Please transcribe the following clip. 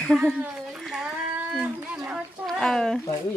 Ờ.